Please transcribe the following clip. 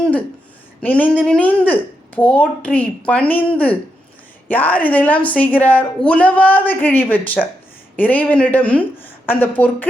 நினைந்து நினைந்து போற்றி பணிந்து யார் இதெல்லாம் செய்கிறார்? உலவாத கிழி பெற்றார். இறைவனிடம் அந்த பொற்கிழி.